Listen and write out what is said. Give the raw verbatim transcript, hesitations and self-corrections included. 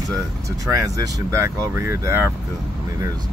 To, to transition back over here to Africa. I mean, there's